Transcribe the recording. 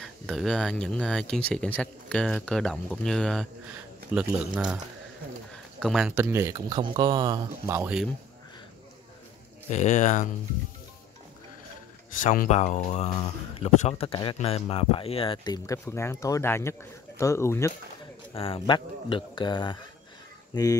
Từ những chiến sĩ cảnh sát cơ động cũng như lực lượng công an tinh nhuệ cũng không có mạo hiểm để xông vào lục soát tất cả các nơi mà phải tìm cái phương án tối đa nhất, tối ưu nhất, bắt được nghi.